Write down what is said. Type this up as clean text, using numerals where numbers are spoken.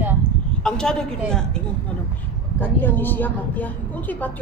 Ang tsada gyud nga ingon ano. Katya ni siya, Katya. Kung si Patyo.